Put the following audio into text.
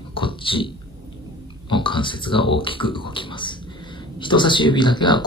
こっちの関節が大きく動きます。人差し指だけは。